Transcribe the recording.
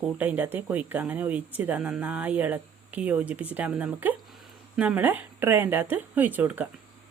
കൂട്ട് അതിന്റെ അകത്തേക്ക് ഒഴിക്കുക. അങ്ങനെ ഒഴിച്ച് ഇതാ നന്നായി ഇളക്കി യോജിപ്പിച്ചിട്ടാകുമ്പോൾ നമുക്ക് നമ്മളെ ട്രേന്റെ അകത്ത് ഒഴിച്ചു കൊടുക്കാം.